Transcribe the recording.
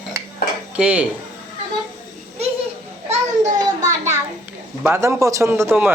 কে? আমার বেশি পছন্দ হলো বাদাম। বাদাম পছন্দ তোমার?